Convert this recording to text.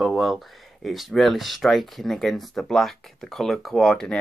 Well. It's really striking against the black. The colour coordination.